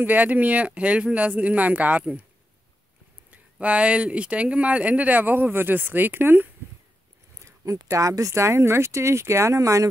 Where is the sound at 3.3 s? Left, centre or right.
Right.